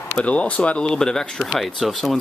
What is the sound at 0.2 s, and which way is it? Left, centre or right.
Speech, left.